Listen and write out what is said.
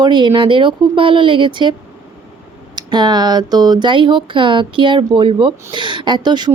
করি এনাদেরও খুব ভালো লেগেছে। তো যাই হোক, কী আর বলবো, এত।